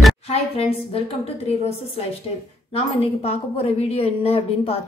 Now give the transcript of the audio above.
Hi friends, welcome to Three Roses Lifestyle. நாம் இன்றைக்கி பார்க்க போகிற வீடியோ என்ன அப்படின்னு பார்த்தா,